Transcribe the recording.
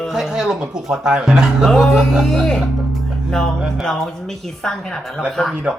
ให้อารมณ์เหมือนผูกคอตายเหมือนกันนะ เฮ้ย น้องน้องไม่คิดสั้นขนาดนั้นหรอก แล้วก็ ค่ะ มีดอก